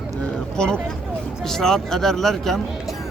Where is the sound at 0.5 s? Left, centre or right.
Centre.